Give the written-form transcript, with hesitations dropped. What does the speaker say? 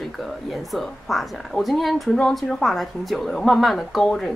这个颜色画起来。我今天唇妆其实画的还挺久的，有慢慢的勾这。